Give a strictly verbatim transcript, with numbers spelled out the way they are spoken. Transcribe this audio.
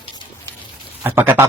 At pagkatapos